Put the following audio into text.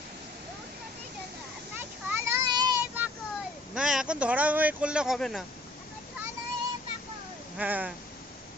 না, এখন ধরা হয়ে করলে হবে না। হ্যাঁ।